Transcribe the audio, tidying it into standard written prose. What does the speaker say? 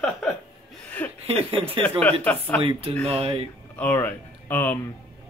He thinks he's gonna get to sleep tonight. All right.